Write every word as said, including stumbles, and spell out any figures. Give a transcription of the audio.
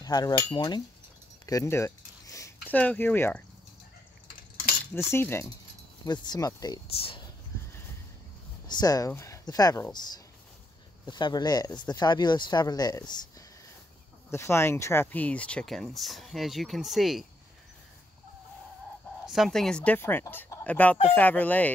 Had a rough morning, couldn't do it. So here we are this evening with some updates. So the Faverolles, the Faverolles, the fabulous Faverolles, the flying trapeze chickens. As you can see, something is different about the Faverolles.